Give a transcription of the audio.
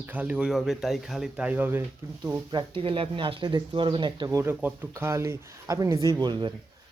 খালি ওই হবে, তাই খালি তাই হবে, কিন্তু প্র্যাকটিক্যালি আপনি আসলে দেখতে পারবেন একটা গরুটা কতটুকু খালি, আপনি নিজেই বলবেন।